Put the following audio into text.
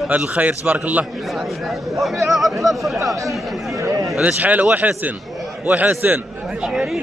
هذا الخير تبارك الله. هذا شحال؟ وحسن وحسن.